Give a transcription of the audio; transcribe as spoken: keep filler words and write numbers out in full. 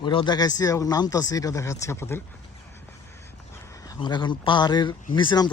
ওইটাও দেখাইছি এবং নামতাছি, এটা দেখাচ্ছি আপনাদের। আমরা এখন পাহাড়ের নিচে নামতাছি।